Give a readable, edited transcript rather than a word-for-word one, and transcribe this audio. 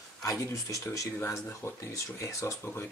اگه دوست داشته باشید وزن خودنویس رو احساس بکنید.